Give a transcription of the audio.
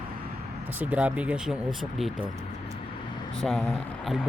Kasi grabe guys yung usok dito sa.